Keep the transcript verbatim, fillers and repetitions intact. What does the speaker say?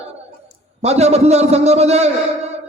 माझ्या मतदारसंघामध्ये.